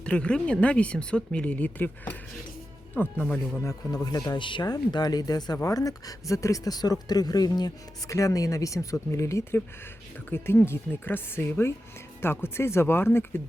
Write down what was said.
3 гривні на 800 мл. От намальовано, як воно виглядає з чаєм. Далі йде заварник за 343 гривні, скляний на 800 мл. Такий тендітний, красивий. Так, оцей заварник від